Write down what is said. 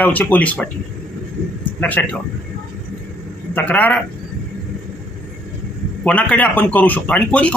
गावचे पोलीस पाटील. लक्षात ठेवा, तक्रार कोणाकडे आपण करू शकतो आणि कोणी.